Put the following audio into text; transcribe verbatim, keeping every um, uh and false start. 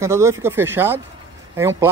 Decantador fica fechado, aí é um plástico.